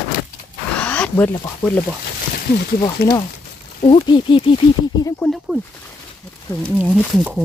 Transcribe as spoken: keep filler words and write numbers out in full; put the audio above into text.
ปาดเบิดละบ่เบิดละบ่ หนูที่บ่พี่น้อง อู้พี่พี่พี่พี่พี่พี่ทั้งพุ่นทั้งพุ่น เห็ดผึ่งอีหยังเห็ดผึ่งขม